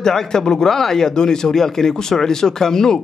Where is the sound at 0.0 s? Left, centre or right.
Centre.